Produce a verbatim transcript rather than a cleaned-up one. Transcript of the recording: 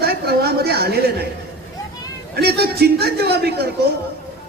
प्रवाहामध्ये आलेले नाही. आणि याचं चिंतन जेव्हा मी करतो.